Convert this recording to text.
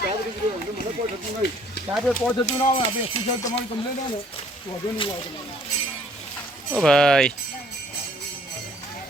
મને કોઈ થતું નહીં સાહેબ, કોઈ થતું ના હોય. આપણે એસપી સાહેબ તમારી કમ્પ્લેન હોય ને તો વાંધો નહીં આવે તમારે. ઓ ભાઈ.